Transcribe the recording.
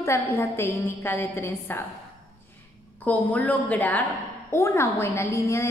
La técnica de trenzado. Cómo lograr una buena línea de